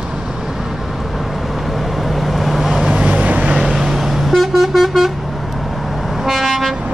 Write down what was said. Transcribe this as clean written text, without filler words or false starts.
(no speech)